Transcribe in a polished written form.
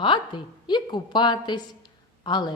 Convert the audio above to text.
І купатись. Але